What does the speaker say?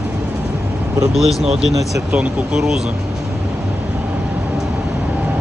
Приблизно 11 тонн кукурузи.